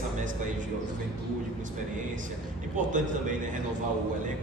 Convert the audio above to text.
Essa mescla aí de juventude com experiência. É importante também, né, renovar o elenco.